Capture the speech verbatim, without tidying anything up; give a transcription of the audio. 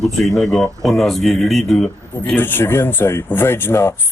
Dystrybucyjnego o nazwie Lidl. Dowiedzieć się więcej, wejdź na.